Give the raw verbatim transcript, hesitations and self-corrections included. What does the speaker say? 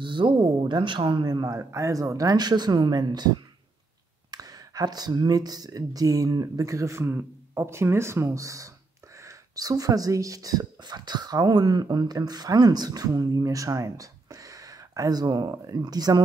So, dann schauen wir mal. Also, dein Schlüsselmoment hat mit den Begriffen Optimismus, Zuversicht, Vertrauen und Empfangen zu tun, wie mir scheint. Also, dieser